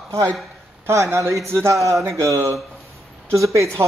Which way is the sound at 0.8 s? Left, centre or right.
Right.